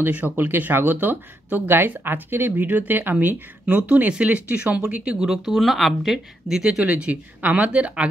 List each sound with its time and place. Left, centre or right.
0.0 s speech: right; by 6.8 s centre
6.8 s speech: right